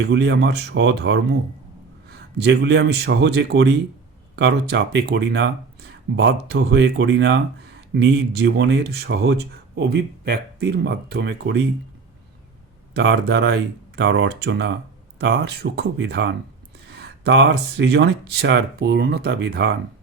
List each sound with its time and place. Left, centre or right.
0.1 s speech: right
12.9 s speech: right